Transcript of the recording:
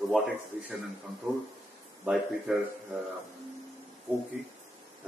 Robotics, Vision and Control by Peter Polkey.